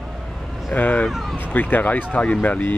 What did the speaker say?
Sprich der Reichstag in Berlin.